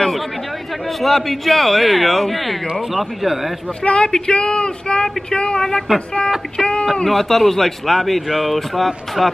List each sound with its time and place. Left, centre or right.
0.8 s speech: centre
3.8 s speech: left
7.1 s speech: centre